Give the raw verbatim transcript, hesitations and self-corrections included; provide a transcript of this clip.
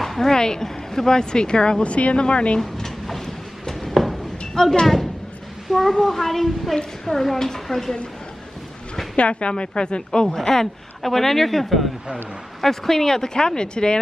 All right. Goodbye, sweet girl. We'll see you in the morning. Oh, Dad. Horrible hiding place for Mom's present. Yeah, I found my present. Oh, and I went on your... What do you mean you found your present? I was cleaning out the cabinet today and